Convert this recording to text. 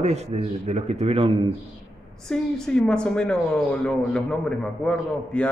De los que tuvieron. Sí, más o menos los nombres me acuerdo.